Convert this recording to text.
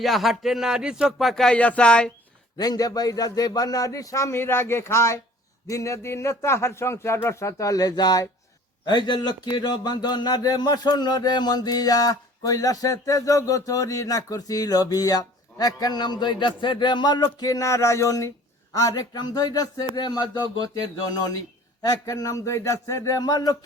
হাটে নারী চোখ পাকাইয়া চায়, রেঞ্জে বাইরা যে বানারি স্বামীর আগে খায়, দিনে দিনে তাহার সংসার রসাতলে যায়। এই যে লক্ষ্মীর বান্ধনা রে মসন রে মন্দিয়া, কৈলাসেতে জগতরি না করছিল বিয়া। এক নাম দইরাছে রে মা লক্ষ্মী নারায়ণী, আর এক নাম দইরাছে রে মা জগতের জননী। এক নাম দইরাছে রে মা লক্ষ্মী।